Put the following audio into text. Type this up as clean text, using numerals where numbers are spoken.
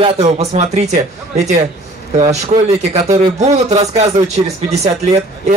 Ребята, вы посмотрите, эти школьники, которые будут рассказывать через 50 лет.